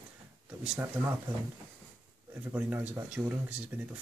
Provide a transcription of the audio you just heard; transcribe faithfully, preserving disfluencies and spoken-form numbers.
that we snapped them up. And everybody knows about Jordan because he's been here before.